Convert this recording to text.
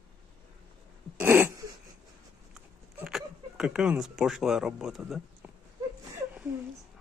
Какая у нас пошлая работа, да? Ужас.